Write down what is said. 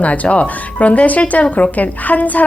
나죠. 그런데 실제로 그렇게 한 사람